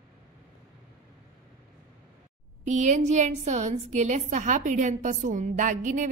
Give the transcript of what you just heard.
PNG and sons गेल्या 6 पिढ्यांपासून दागिने.